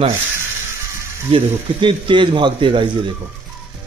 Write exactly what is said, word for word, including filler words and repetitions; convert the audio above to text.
ये देखो कितनी तेज भागती है गाइस, ये देखो।